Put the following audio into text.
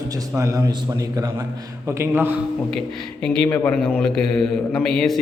சுவிட்சஸ் தான் எல்லாம் யூஸ் பண்ணியிருக்கிறாங்க. ஓகேங்களா? ஓகே, எங்கேயுமே பாருங்கள், உங்களுக்கு நம்ம ஏசி.